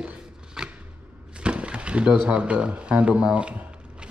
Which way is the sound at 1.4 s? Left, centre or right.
Right.